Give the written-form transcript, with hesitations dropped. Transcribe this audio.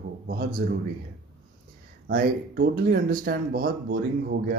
हो, बहुत ज़रूरी है। I totally understand, बहुत बोरिंग हो गया।